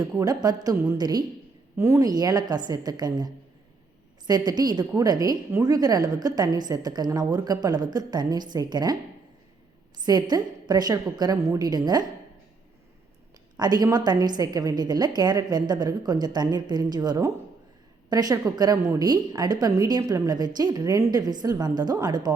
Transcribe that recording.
இது கூட 10 முந்திரி, 3 ஏலக்காய் சேர்த்துக்கங்க. சேர்த்துட்டு இது கூடவே முழுகிற அளவுக்கு தண்ணீர் சேர்த்துக்கங்க. நான் 1 கப் அளவுக்கு தண்ணீர் சேர்க்குறேன். சேர்த்து ப்ரெஷர் குக்கரை மூடிடுங்க. அதிகமாக தண்ணீர் சேர்க்க வேண்டியதில்லை. கேரட் வெந்த பிறகு கொஞ்சம் தண்ணீர் பிரிஞ்சு வரும். ப்ரெஷர் குக்கரை மூடி அடுப்பை மீடியம் ஃப்ளேமில் வச்சு 2 விசில் வந்ததும் அடுப்பை